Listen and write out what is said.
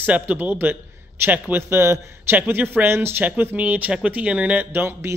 Acceptable, but check with your friends, check with me, check with the internet. Don't be